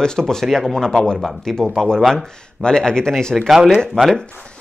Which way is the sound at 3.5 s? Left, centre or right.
Centre.